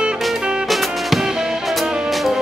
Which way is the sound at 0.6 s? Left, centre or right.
Centre.